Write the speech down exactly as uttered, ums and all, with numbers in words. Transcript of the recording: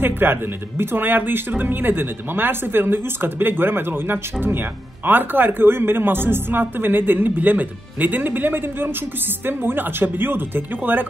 Tekrar denedim. Bir ton ayar değiştirdim, yine denedim ama her seferinde üst katı bile göremeden oyundan çıktım ya. Arka arkaya oyun beni masa üstüne attı ve nedenini bilemedim. Nedenini bilemedim diyorum çünkü sistem oyunu açabiliyordu. Teknik olarak.